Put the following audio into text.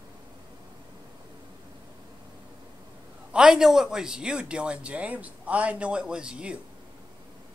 I know it was you, Dylan James. I know it was you.